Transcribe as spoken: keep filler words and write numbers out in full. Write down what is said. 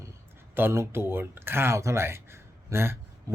ตอนลุงตู่ข้าวเท่าไหร่ นะ